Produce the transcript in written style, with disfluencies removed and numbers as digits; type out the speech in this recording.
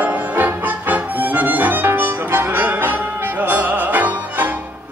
Busca mi pena.